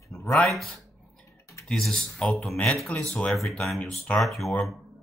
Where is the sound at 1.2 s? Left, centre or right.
Left.